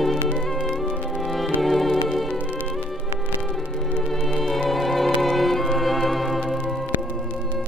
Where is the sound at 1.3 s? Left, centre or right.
Centre.